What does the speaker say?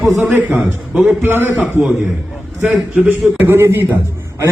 Pozamykać, bo mu planeta płonie. Chcę, żebyśmy tego nie widać. Ale